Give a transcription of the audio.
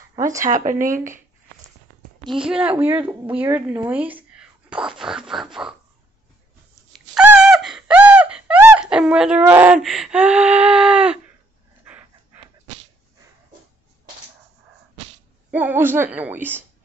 What's happening? Do you hear that weird, weird noise? Ah! Ah! Ah! I'm ready to run. Ah! What was that noise?